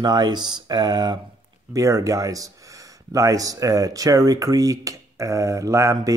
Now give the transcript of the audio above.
Nice beer, guys. Nice Cherry Kriek, Lambic.